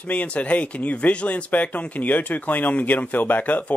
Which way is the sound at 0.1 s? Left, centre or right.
Left.